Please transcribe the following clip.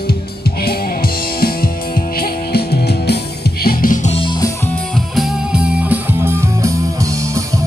(no speech)